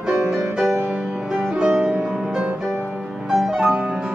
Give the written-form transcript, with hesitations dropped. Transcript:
(no speech)